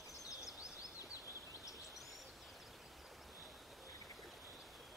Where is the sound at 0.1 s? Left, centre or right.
Centre.